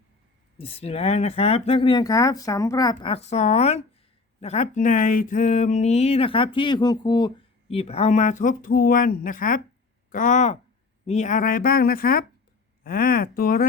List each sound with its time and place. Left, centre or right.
0.6 s a woman's voice: left